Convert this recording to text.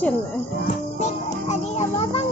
Tadi.